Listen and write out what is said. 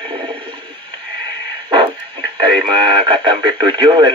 Tarima katampi 7.